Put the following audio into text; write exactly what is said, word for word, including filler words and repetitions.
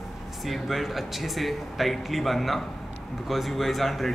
Seat belt अच्छे से tightly बांधना because you guys aren't ready.